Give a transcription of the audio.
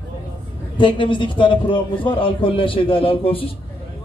Teknemizde iki tane programımız var. Alkollü her şey dahil, alkolsüz.